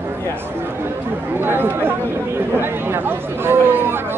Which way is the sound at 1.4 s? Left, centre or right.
Right.